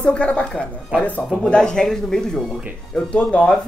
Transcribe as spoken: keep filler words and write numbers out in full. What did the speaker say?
Você é um cara bacana. Olha só, vou mudar as regras no meio do jogo. Ok. Eu tô nove.